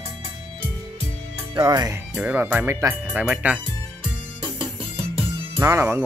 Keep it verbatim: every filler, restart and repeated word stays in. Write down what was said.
Rồi, chủ yếu là tay mic đây, tay mic đây. Nó là vẫn.